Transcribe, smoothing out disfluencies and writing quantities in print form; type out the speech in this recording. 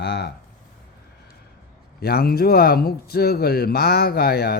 양조와 묵적을 막아야.